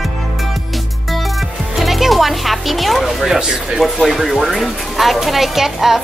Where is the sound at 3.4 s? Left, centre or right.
Centre.